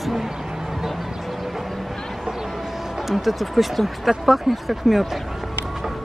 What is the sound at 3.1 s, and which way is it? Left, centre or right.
Speech, centre.